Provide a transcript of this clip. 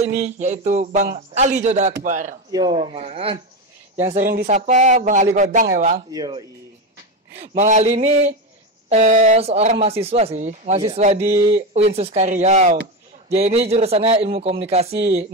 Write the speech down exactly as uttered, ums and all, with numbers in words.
Ini yaitu Bang Ali Joda Akbar. Yo, man. Yang sering disapa Bang Ali Godang ya, Bang. Yo, i. Bang Ali ini eh, seorang mahasiswa sih, mahasiswa di U I N Suska Riau. Dia ini jurusannya ilmu komunikasi.